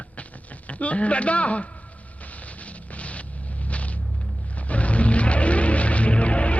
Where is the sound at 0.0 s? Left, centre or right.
Left.